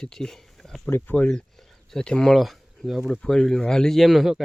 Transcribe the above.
આપણી four wheel સાથે મળો. જો આપણે ફોર વ્હીલનો હાલી જાય એમનો. શું?